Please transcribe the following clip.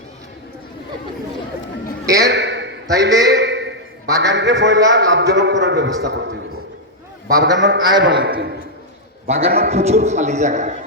এর তাইলে বাগানরে পয়লা লাভজনক করার ব্যবস্থা করতে হইব, বাগানের আয় বাড়াইতে হইব। বাগানের প্রচুর খালি জায়গা।